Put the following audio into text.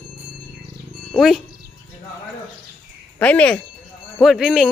อุ้ย ไปแม่ พูดพี่เม่ง